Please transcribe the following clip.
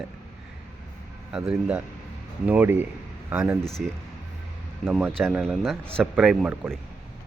ಅದರಿಂದ ನೋಡಿ ಆನಂದಿಸಿ, ನಮ್ಮ ಚಾನಲನ್ನು ಸಬ್ಸ್ಕ್ರೈಬ್ ಮಾಡ್ಕೊಳ್ಳಿ.